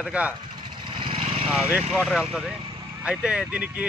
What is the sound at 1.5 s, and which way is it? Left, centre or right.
Speech, centre.